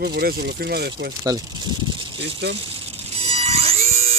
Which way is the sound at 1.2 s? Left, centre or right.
Centre.